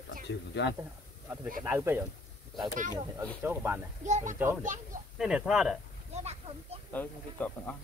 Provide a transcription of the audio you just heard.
ជើងចុះ អត់វាក្តៅពេកអូនក្តៅពេកនេះឲ្យវាចូលក៏បានដែរឲ្យវាចូលនេះនេះថត យកដាក់ក្រុមផ្ទះ ទៅវាជាប់ទាំងអស់។